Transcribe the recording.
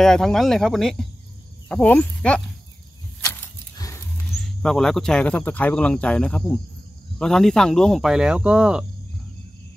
ญ่ๆทั้งนั้นเลยครับวันนี้ ครับผมก็ ฝากกดไลค์กดแชร์ก็ subscribe เป็นกำลังใจนะครับผม ก็ท่านที่สั่งด้วงผมไปแล้วก็